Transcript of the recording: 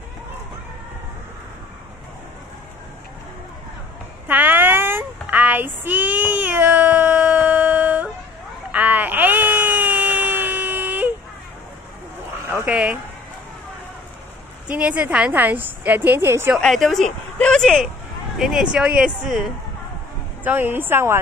谭，I see you, I A。OK，今天是谈谈甜甜休，哎，对不起，对不起，甜甜休夜市，终于上完。